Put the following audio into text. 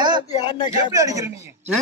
எப்படி அடிக்கிற நீ?